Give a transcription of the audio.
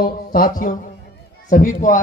साथियों, सभी को।